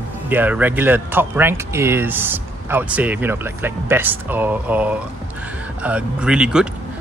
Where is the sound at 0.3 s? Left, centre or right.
Centre.